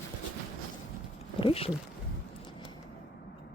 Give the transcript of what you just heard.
Прийшли.